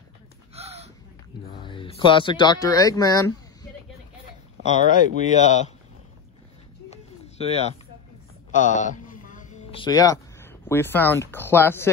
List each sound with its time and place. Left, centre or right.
0.6 s gasp: centre
1.5 s speech: centre
4.6 s speech: centre
7.3 s speech: centre
8.7 s speech: left